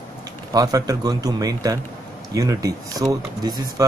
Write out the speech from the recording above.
Power factor going to maintain unity. So this is for